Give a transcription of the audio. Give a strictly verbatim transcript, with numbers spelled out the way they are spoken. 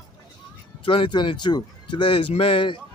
twenty twenty-two. Today is May.